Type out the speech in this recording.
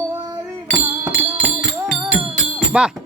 வா.